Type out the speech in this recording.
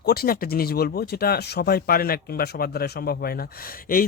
কঠিন একটা জিনিস বলবো, যেটা সবাই পারে না কিংবা সবার দ্বারা সম্ভব হয় না। এই।